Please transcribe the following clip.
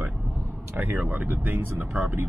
But I hear a lot of good things, and the property